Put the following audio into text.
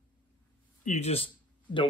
You just don't.